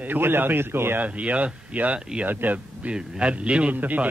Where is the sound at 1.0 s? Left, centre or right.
Centre.